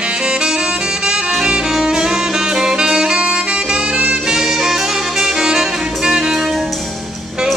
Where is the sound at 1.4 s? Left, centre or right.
Right.